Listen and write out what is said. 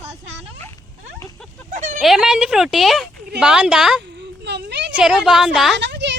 ఏమైంది ఫ్రూటీ, బాగుందా? చెరువు బాగుందా?